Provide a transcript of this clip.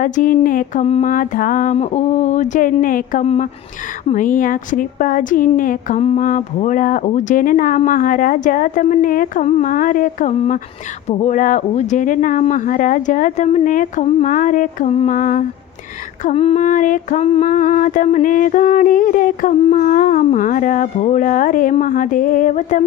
જીને ખમ્મા, ધામ ઉજ્જૈનને ખમ્મા, મૈયા શ્રીપાજીને ખમ્મા, ભોળા ઉજ્જૈનના મહારાજા તમને ખમ્મા રે ખમ્મા, ભોળા ઉજ્જૈનના મહારાજા તમને ખમ્મા રે ખમ્મા, ખમ્મા રે ખમ્મા તમને ઘણી રે ખમ્મા, મારા ભોળા રે મહાદેવ.